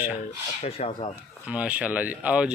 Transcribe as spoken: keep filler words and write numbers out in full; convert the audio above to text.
अख्तर शाह साहब। माशाल्लाह जी, आओ जी।